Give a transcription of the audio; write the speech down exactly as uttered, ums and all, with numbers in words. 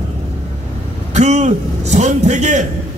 그 선택에.